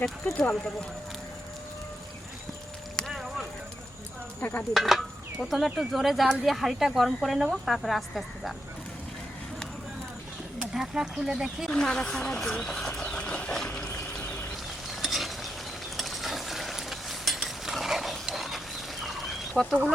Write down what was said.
একটু জল দেবো, ঢাকা দিয়ে দেবো। প্রথমে একটু জোরে জাল দিয়ে হাঁড়িটা গরম করে নেবো, তারপরে আস্তে আস্তে জাল। ঢাকনা খুলে দেখি, নাড়াচাড়া দিয়ে। কতগুলো।